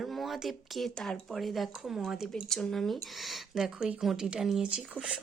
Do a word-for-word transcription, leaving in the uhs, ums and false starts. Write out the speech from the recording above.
মহাদেবকে। তারপরে দেখো মহাদেবের জন্য আমি দেখো এই ঘটিটা নিয়েছি, খুব।